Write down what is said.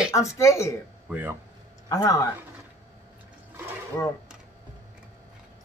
I'm scared. Well. I sound like, well.